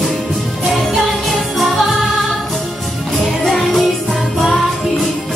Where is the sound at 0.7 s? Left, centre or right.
Centre.